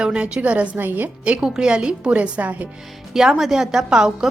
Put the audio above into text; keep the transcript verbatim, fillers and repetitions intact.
हलवण्याची गरज नाहीये, एक उकळी आली पुरेसं आहे. यामध्ये आता पाव कप.